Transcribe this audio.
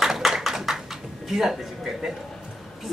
ピザって10回やって。